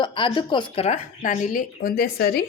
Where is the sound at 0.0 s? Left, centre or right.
Centre.